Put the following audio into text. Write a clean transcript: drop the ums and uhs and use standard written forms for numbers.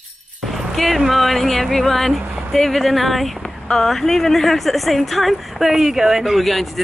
Good morning, everyone. David and I are leaving the house at the same time. Where are you going? But we're going to